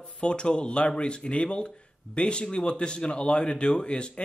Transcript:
Photo library is enabled. Basically what this is going to allow you to do is